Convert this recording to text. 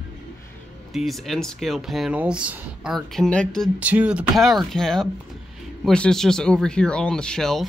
These N-scale panels are connected to the Powercab, which is just over here on the shelf.